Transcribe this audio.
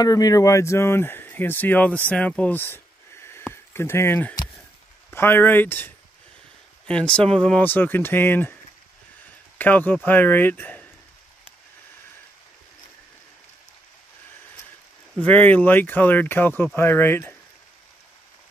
100 meter wide zone. You can see all the samples contain pyrite, and some of them also contain chalcopyrite. Very light colored chalcopyrite.